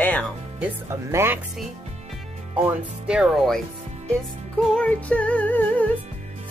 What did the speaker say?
Down. It's a maxi on steroids. It's gorgeous.